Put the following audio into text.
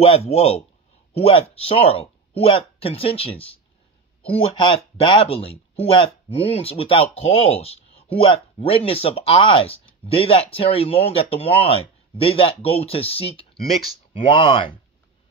Hath woe, who hath sorrow, who hath contentions, who hath babbling, who hath wounds without cause, who hath redness of eyes, they that tarry long at the wine, they that go to seek mixed wine.